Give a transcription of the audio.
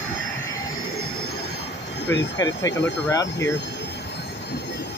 So just kind of take a look around here.